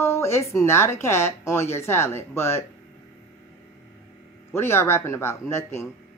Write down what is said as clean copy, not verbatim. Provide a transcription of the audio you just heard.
It's not a cat on your talent, but what are y'all rapping about? Nothing.